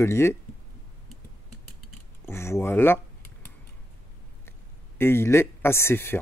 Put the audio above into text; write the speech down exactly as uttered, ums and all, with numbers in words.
Voilà. Et il est assez ferme.